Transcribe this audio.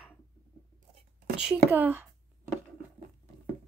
Chica.